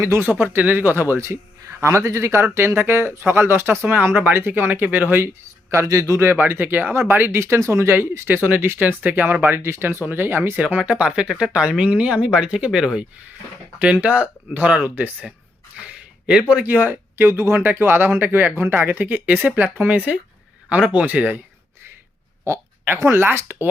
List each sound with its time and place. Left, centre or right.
0.2 s speech: right
5.8 s a man's voice: right
6.5 s speech: right
7.3 s speech: right
9.6 s speech: right
10.0 s speech: right
10.6 s speech: right
13.7 s speech: right
15.8 s a sound: centre
16.5 s speech: right
23.0 s speech: right